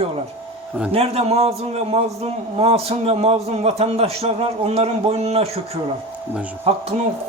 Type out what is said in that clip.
Evet. Nerede mazlum ve mazlum, masum ve mazlum vatandaşlar var, onların boynuna çöküyorlar. Hakkını.